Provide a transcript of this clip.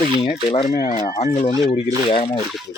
இருக்கீங்க. இப்போ எல்லாருமே ஆண்கள் வந்து உரிக்கிறது வேகமாக உரிச்சிட்டு இருக்காங்க.